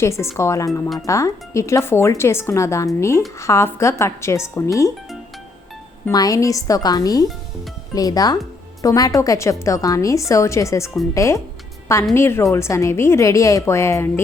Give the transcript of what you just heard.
చేసేసుకోవాలన్నమాట. ఇట్లా ఫోల్డ్ చేసుకున్న దాన్ని హాఫ్గా కట్ చేసుకుని మయోనీస్తో కానీ లేదా టొమాటో కెచప్తో కానీ సర్వ్ చేసేసుకుంటే పన్నీర్ రోల్స్ అనేవి రెడీ అయిపోయాయండి.